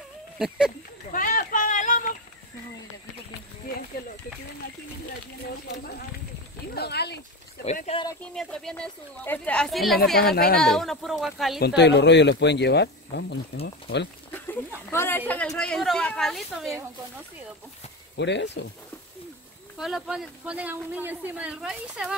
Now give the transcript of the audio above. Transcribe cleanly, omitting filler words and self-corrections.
Vaya, ponga el lomo. Sí, es que lo que queden aquí mientras viene su papá. Don Ali. Se pueden quedar aquí mientras viene su abuelita. Así le hacían al peinado a uno, puro guacalito. Con todos los rollos los pueden llevar. Vámonos mejor. Hola. Solo echan el rollo puro guacalito, bien. Son conocidos, pues. Por eso. Solo ponen a un niño encima del rollo y se va.